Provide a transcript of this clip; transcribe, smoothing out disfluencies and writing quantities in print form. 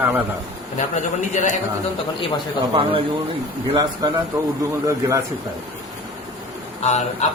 আলাদা। মানে আপনারা যখন নিজেরা একত্রিত হন তখন এই ভাষায় কথা বলেন। বাংলা যেমন গেলাস কয় না, তো উর্দু মধ্যে গেলাসই পায়। আর।